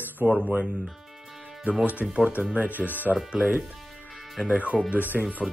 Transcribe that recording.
Form when the most important matches are played, and I hope the same for